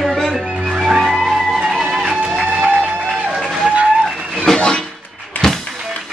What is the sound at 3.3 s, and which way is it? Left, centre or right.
Run, centre.